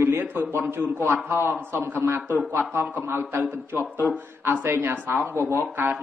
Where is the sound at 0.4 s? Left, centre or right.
Right.